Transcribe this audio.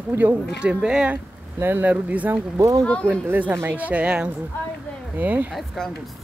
Kuja huku kutembea na narudi zangu Bongo kuendeleza maisha yangu, eh? I've counted.